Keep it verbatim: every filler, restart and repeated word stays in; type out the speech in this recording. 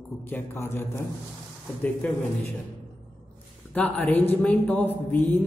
को क्या कहा जाता है। अब देखते हैं venation. The arrangement of vein.